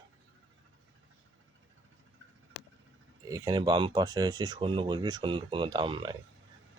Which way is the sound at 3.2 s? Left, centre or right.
Centre.